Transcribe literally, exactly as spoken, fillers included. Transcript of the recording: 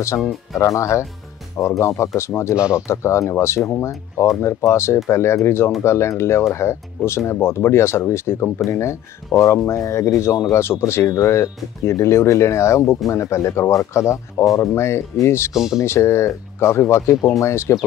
दर्शन राणा है और गांव फाकसमा, जिला रोहतक का निवासी हूं मैं। और मेरे पास पहले एग्रीजोन का लैंड लेवर है, उसने बहुत बढ़िया सर्विस दी कंपनी ने। और अब मैं एग्रीजोन का सुपर सीडर की डिलीवरी लेने आया हूं। बुक मैंने पहले करवा रखा था और मैं इस कंपनी से काफ़ी वाकिफ़ हूँ। मैं इसके।